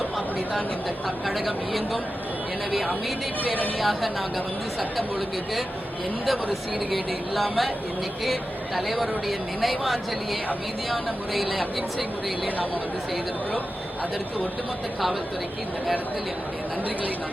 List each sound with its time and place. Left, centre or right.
1.0 s speech: centre
3.8 s speech: centre
6.2 s speech: centre